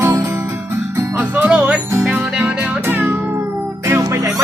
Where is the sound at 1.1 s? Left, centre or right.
Right.